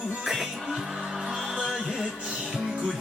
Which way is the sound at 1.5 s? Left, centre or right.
Centre.